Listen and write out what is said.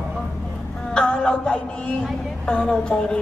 อาเราใจดี อาเราใจดี